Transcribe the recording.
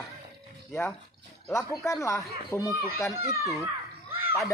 Ya, lakukanlah pemupukan itu pada.